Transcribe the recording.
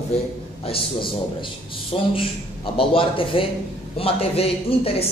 Ver as suas obras. Somos a Baluarte TV, uma TV interessante.